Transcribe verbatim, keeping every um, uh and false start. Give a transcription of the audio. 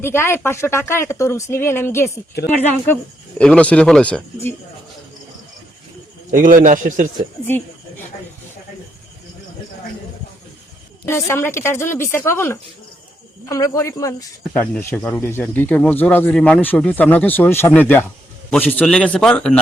এদিকে আয়, পাঁচশো টাকা একটা তরমুজ নিবি, আমি গেছি। আমার জামা কাপড়। এগুলো ছিঁড়ে ফেলাইছে। জি। এগুলো নাসির ছিঁড়ছে। জি। আমরা কি তার জন্য বিচার পাবো না? আমরা গরিব মানুষ। তার সে ঘর উঠেছেন কি কেমন জোরাজোরি মানুষ উঠে তো আপনাকে চোখের সামনে দেখা। বসে চলে গেছে পর।